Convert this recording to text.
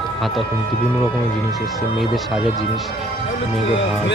হাতা খুন্তি, বিভিন্ন রকমের জিনিস এসছে, মেয়েদের সাজার জিনিস, মেয়েদের হার।